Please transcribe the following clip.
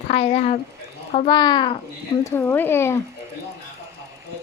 ภัยนะครับ เพราะว่าผมถือไว้เอง